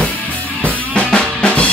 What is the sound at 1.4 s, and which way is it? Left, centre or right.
Drum, left.